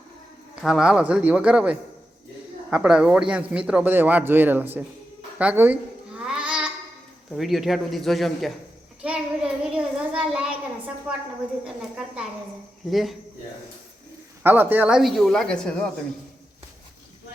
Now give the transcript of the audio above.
હાલો હાલો, જલ્દી વગર ભાઈ, આપણા ઓડિયન્સ મિત્રો બધે વાટ જોઈ રહેલા છે. કા કવિ? હા. તો વિડીયો ઠેઠ સુધી જોજો એમ કે. ઠેઠ વિડીયો જોજો, લાઈક અને સપોર્ટ ને બધું તમે કરતા રહેજો. લે હાલો, તેલ આવી ગયું લાગે છે, જો તમે.